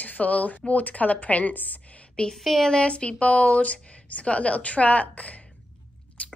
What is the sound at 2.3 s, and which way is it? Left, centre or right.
Speech, centre.